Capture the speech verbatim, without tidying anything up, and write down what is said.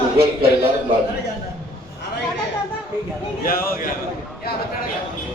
उघड करणार नाही. घ्या हो, घ्या.